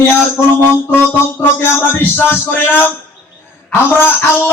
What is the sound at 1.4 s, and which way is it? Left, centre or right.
Speech, left.